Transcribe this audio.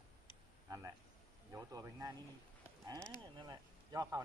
นั่นแหละ โยตัวไปข้างหน้านิดนึง นั่นแหละ ย่อเข่า